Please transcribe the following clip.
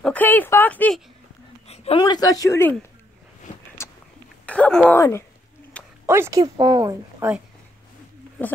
Okay, Foxy, I'm gonna start shooting. Come on. I just keep falling. Alright.